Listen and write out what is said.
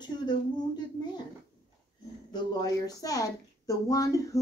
To the wounded man? The lawyer said, the one who